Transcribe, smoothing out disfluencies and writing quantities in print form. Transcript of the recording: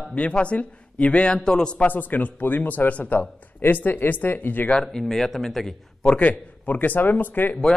Bien fácil y vean todos los pasos que nos pudimos haber saltado. Este, este y llegar inmediatamente aquí. ¿Por qué? Porque sabemos que voy a